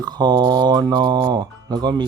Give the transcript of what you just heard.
คอนอแล้วก็มี